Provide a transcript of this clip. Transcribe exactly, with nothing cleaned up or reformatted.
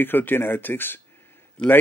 Ecogenetics.